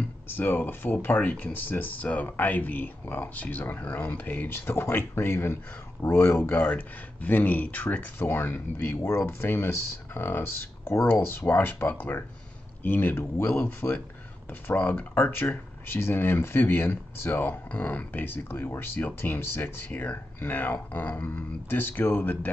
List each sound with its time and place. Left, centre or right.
0.3 s speech: left
4.5 s speech: left
17.6 s speech: left
21.6 s speech: left